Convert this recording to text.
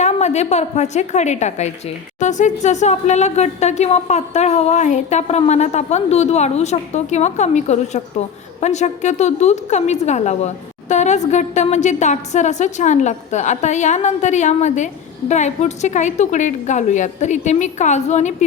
त्यामध्ये बर्फाचे खडे टाकायचे. तसेच जसं आपल्याला घट्ट किंवा पातळ हवं आहे त्या प्रमाणात आपण दूध वाढवू शकतो किंवा कमी करू शकतो, पण शक्यतो दूध कमीच घालावं, तरच घट्ट म्हणजे दाटसर असं छान लागतं. आता यानंतर यामध्ये ड्रायफ्रूट्सचे काही तुकडे घालूयात. तर इथे मी काजू आणि